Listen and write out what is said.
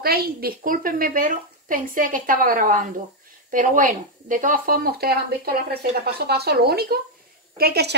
Ok, discúlpenme, pero pensé que estaba grabando. Pero bueno, de todas formas ustedes han visto la receta paso a paso. Lo único que hay que echar.